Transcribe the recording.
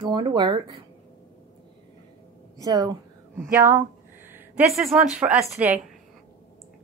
Going to work. So, y'all, this is lunch for us today.